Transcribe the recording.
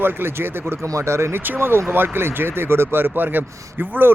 வாழ்க்கையில ஜெயத்தை கொடுக்க மாட்டாரு? நிச்சயமாக உங்க வாழ்க்கையில ஜெயத்தை கொடுப்பாரு. பாருங்க, இவ்வளோ